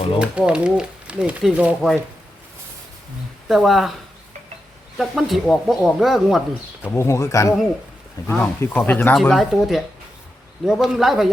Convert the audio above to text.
เดี๋ยวก็รู้เลขที่รอคอย แต่ว่าจักมันสิออกบ่ออกเด้องวดนี้ ก็บ่ฮู้คือกัน บ่ฮู้ ให้พี่น้องพิเคราะห์พิจารณาเบิ่ง สิหลายตัวแท้ เดี๋ยวเบิ่งหลายพ